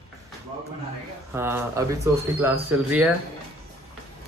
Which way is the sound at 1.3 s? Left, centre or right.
Centre.